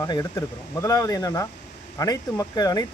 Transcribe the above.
எடுத்திருக்கிறோம். முதலாவது என்னென்னா, அனைத்து.